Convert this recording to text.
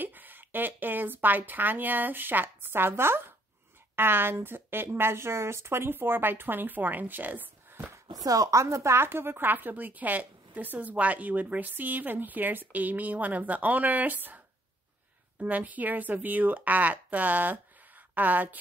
It is by Tanya Shautseva, and it measures 24 by 24 inches. So on the back of a Craftibly kit, this is what you would receive. And here's Amy, one of the owners. And then here's a view at the